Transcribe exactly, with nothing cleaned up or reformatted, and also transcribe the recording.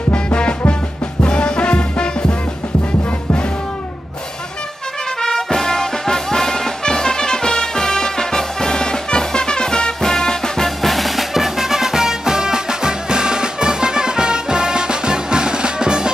(no speech)